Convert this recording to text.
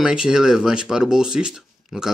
Relevante para o bolsista, no caso.